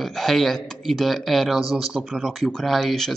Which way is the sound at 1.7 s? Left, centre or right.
Right.